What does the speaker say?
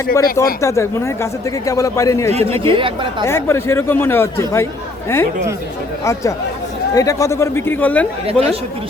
একবারে তরতাজা, মনে হয় গাছের থেকে কেবল বাইরে নিয়ে আসছেন নাকি? একবারে সেরকম মনে হচ্ছে ভাই। হ্যাঁ, আচ্ছা, এটা কত করে বিক্রি করলেন বলেন?